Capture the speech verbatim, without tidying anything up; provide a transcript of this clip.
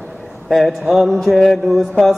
Et angelus.